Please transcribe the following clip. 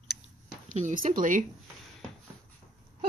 And you simply